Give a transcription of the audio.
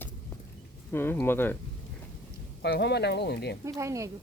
อืมบ่ได้ ข่อยเข้ามานั่งลงอย่างนี้ ไม่ไผเนี่ยอยู่